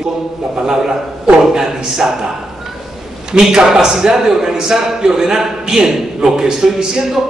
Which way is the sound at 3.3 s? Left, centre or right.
Centre.